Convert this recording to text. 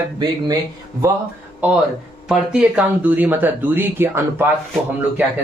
वेग में वह और प्रति एकांक दूरी मतलब दूरी के अनुपात को हम लोग क्या कहते